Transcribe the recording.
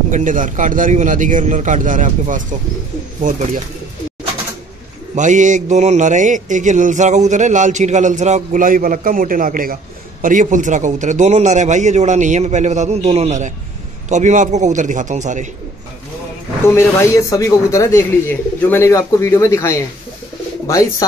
गंडेदार काटदार भी बना देगी अगर नर काटदार है आपके पास तो बहुत बढ़िया। भाई ये एक दोनों नर है, एक ये ललसरा कबूतर है, लाल छींट का ललसरा, गुलाबी पलक का, मोटे नाकड़े का, और ये फुलसरा कबूतर है। दोनों नर है भाई, ये जोड़ा नहीं है, मैं पहले बता दूं, दोनों नर है। तो अभी मैं आपको कबूतर दिखाता हूँ सारे। तो मेरे भाई ये सभी कबूतर है, देख लीजिए, जो मैंने भी आपको वीडियो में दिखाए हैं भाई।